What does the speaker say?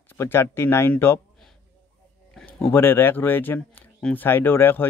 চারটি 9 টপ, উপরে র্যাক রয়েছে এবং সাইডেও র্যাক হয়।